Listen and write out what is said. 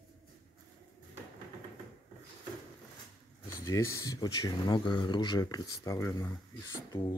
Здесь очень много оружия представлено из Тулы.